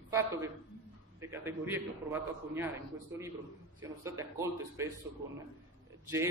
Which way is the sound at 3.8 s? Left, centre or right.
Centre.